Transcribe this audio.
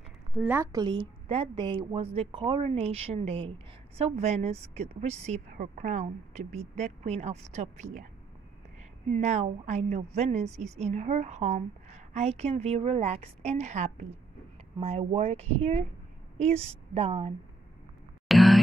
Luckily, that day was the coronation day, so Venus could receive her crown to be the queen of Topia. Now I know Venus is in her home, I can be relaxed and happy. My work here is done.